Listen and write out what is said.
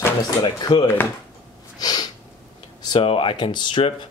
Harness that I could, so I can strip.